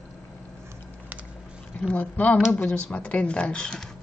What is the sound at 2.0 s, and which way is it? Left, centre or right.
A woman's voice, left.